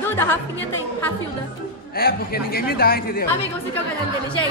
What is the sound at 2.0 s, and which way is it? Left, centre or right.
A man's voice, left.